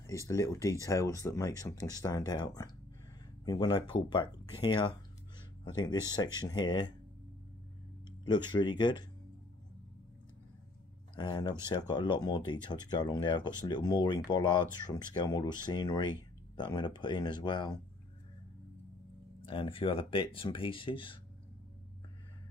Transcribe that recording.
It's the little details that make something stand out. I mean, when I pull back here, I think this section here looks really good. And obviously I've got a lot more detail to go along there. I've got some little mooring bollards from Scale Model Scenery that I'm going to put in as well, and a few other bits and pieces.